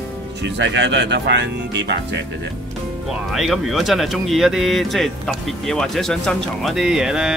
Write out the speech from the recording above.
全世界都係得翻幾百隻嘅啫。哇！咁如果真係中意一啲即係特別嘢，或者想珍藏一啲嘢咧。